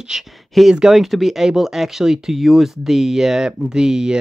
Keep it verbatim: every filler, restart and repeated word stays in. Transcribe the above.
He is going to be able actually to use the, uh, the.